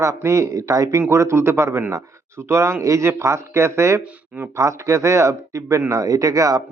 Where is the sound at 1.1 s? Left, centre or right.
Right.